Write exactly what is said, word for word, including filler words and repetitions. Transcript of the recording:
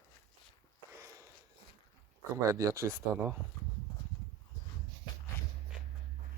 Komedia czysta, no.